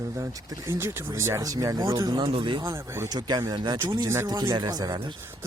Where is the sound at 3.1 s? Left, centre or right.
Right.